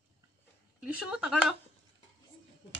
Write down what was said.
ಲಿಶು ತಗೊಳ್ಳೋ.